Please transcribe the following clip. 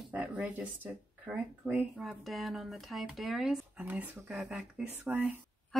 That registered correctly. Rub down on the taped areas, and this will go back this way.